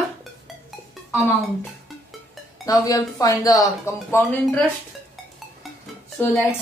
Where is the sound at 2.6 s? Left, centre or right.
Centre.